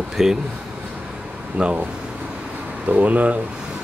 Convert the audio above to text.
Paint. Now, the owner